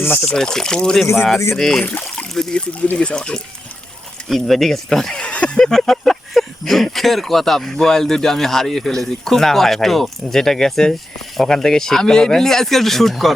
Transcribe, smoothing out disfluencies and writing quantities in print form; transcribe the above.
মাছ পড়েছে। ওরে মাছ রে, ঈদ বেঁধে গেছে তোমার। দুঃখের কথা, বয়েল দুটো আমি হারিয়ে ফেলেছি, খুব কষ্ট। না হয় ভাই, যেটা গেছে ওখান থেকে শিখতে হবে। আমি এই আজকে একটু শুট কর।